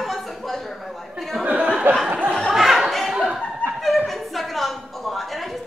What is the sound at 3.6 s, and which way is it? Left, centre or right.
Chuckle, left.